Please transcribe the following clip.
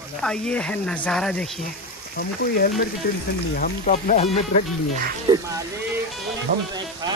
ये है नज़ारा देखिए। हमको ये हेलमेट की टेंशन नहीं है, हम तो अपना हेलमेट रख लिए हैं। हम।